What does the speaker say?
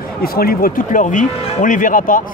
Ils seront libres toute leur vie, on ne les verra pas.